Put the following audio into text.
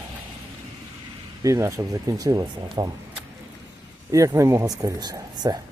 Війна щоб закінчилася, а там якнаймога скоріше. Все.